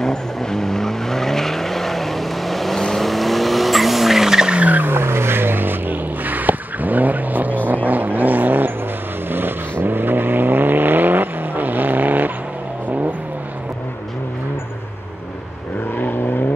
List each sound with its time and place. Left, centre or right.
0.0 s vehicle: centre
4.6 s vehicle: right
4.9 s vehicle: right
9.3 s vehicle: right